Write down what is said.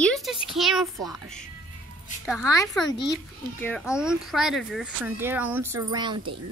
Use this camouflage to hide from their own predators from their own surroundings.